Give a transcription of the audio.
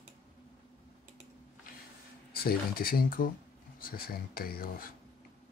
625, 62.